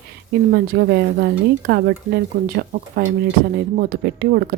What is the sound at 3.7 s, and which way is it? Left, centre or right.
Speech, right.